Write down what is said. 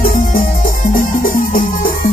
(no speech)